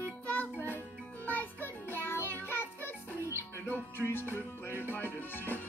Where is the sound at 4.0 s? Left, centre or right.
Left.